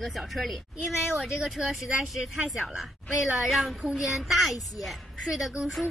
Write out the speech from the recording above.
个小车里，因为我这个车实在是太小了，为了让空间大一些，睡得更舒。